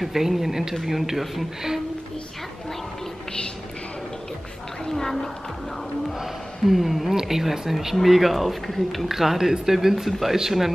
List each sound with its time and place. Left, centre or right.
0.0 s speech: centre
4.8 s a sound: centre
6.6 s speech: centre
9.1 s speech: centre